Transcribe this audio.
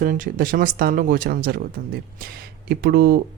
నుంచి దశమ స్థానంలో గోచరం జరుగుతుంది. ఇప్పుడు.